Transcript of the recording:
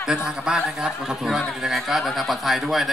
เดินทางกลับบ้านนะครับ ครับผม ยังไงก็เดินทางปลอดภัยด้วย